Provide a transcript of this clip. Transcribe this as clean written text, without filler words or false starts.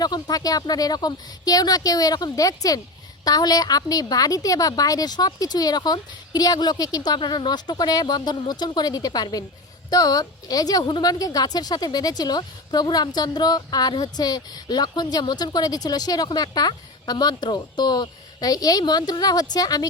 এরকম থাকে, আপনার এরকম কেউ না কেউ এরকম দেখছেন, তাহলে আপনি বাড়িতে বা বাইরে সব কিছু এরকম ক্রিয়াগুলোকে কিন্তু আপনারা নষ্ট করে বন্ধন মোচন করে দিতে পারবেন। তো এই যে হনুমানকে গাছের সাথে বেঁধেছিল প্রভু রামচন্দ্র আর হচ্ছে লক্ষ্মণ যে মোচন করে দিচ্ছিল, সেরকম একটা মন্ত্র। তো এই মন্ত্রটা হচ্ছে আমি।